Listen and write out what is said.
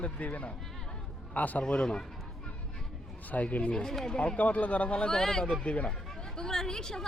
দেবে না। আসার পড়ো না সাইকেল নিয়ে। হালকা পাতলা যারা চালাইতে পারে তাদের দেবে না। তোমরা রিক্সা।